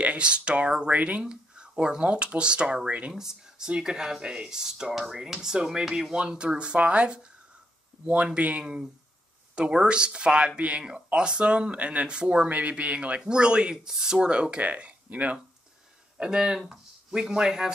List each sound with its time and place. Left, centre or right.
0.0 s speech: right
7.9 s a sound: centre
8.4 s speech: right
12.4 s speech: right
13.2 s speech: right
13.8 s speech: centre
14.2 s speech: right
14.6 s speech: right
16.2 s speech: centre